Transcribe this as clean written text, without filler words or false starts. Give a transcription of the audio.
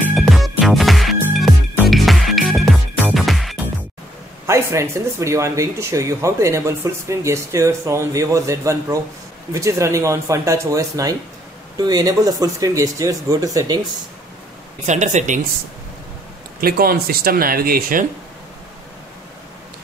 Hi friends, in this video I am going to show you how to enable full screen gestures on Vivo Z1 Pro, which is running on FunTouch OS 9. To enable the full screen gestures, go to settings. It's under settings, click on system navigation.